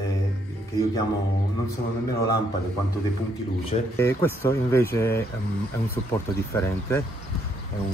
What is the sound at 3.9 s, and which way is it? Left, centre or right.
Speech, centre.